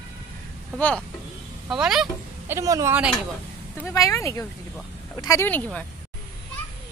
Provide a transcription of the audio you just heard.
হ'ব, হ'বনে? এইটো মই নোৱাৰো দাঙিব, তুমি পাৰিবা নেকি উঠি দিব? উঠাই দিওঁ নেকি মই?